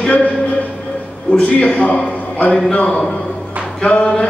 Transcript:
قد أزيح عن النار كان.